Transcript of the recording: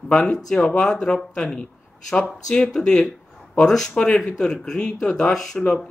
বাণিজ্যে অবাধ রপ্তানি, সবচেয়ে তোদের পরস্পরের ভিতর ঘৃণিত দাসসুলভ।